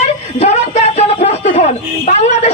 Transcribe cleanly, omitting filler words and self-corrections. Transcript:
জবাব দেওয়ার জন্য প্রস্তুত হন। বাংলাদেশ।